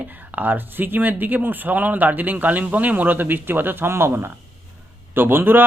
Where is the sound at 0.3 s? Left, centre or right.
Right.